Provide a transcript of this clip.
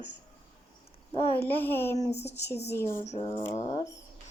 Böyle H'mizi çiziyoruz.